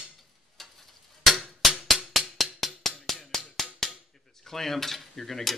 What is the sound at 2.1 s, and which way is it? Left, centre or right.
Music, centre.